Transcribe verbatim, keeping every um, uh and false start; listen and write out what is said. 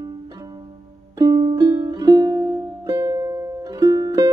(no speech)